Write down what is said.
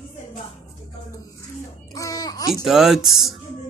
Eat that.